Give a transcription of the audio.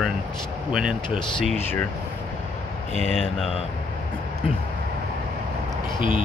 And went into a seizure, and he